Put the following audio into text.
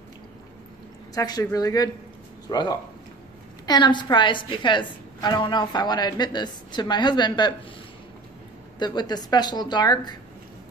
It's actually really good. That's what I thought. And I'm surprised because I don't know if I want to admit this to my husband, but with the special dark,